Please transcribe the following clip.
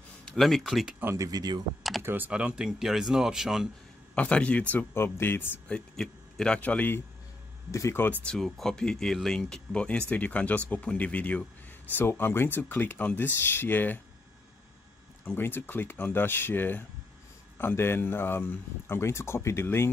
Let me click on the video because I don't think there is no option after the YouTube updates. It actually difficult to copy a link, but instead you can just open the video. So I'm going to click on this share. I'm going to click on that share, and then I'm going to copy the link.